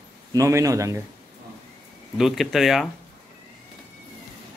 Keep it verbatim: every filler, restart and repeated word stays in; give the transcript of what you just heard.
नौ महीने हो जाएंगे। दूध कितना दिया?